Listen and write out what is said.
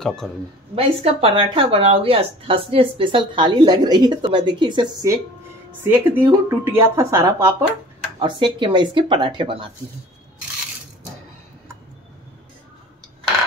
क्या करूँगी? मैं इसका पराठा बनाऊंगी। आज थर्सडे स्पेशल थाली लग रही है, तो मैं देखिए इसे सेक दी हूँ, टूट गया था सारा पापड़, और सेक के मैं इसके पराठे बनाती हूँ।